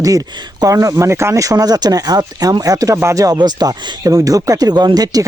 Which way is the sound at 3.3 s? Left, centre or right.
Right.